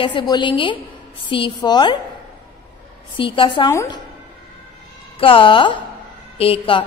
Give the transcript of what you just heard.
कैसे बोलेंगे? सी फॉर सी का साउंड क, ए का।